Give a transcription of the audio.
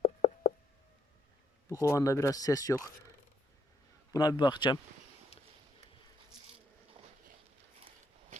Bu kovanda biraz ses yok. Buna bir bakacağım.